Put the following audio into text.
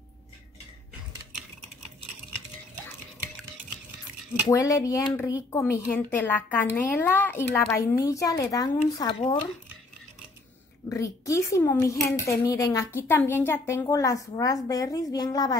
Huele bien rico, mi gente. La canela y la vainilla le dan un sabor riquísimo, mi gente. Miren, aquí también ya tengo las raspberries bien lavaditas.